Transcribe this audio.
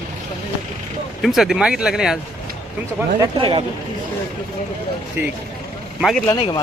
तुमचं ते मागितलं का नाही आज? तुमचं कोणतं ट्रॅक्टर आहे का अजून? ठीक, मागितला नाही का?